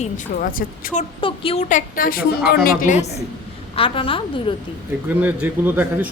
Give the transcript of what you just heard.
300। আচ্ছা, ছোট্ট কিউট একটা সুন্দর নেকলেস, 8 আনা 2 রতি। এখানে যেগুলো দেখাচ্ছি।